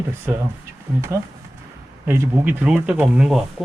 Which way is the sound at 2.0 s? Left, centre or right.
Centre.